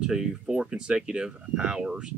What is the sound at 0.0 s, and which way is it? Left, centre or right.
Speech, centre.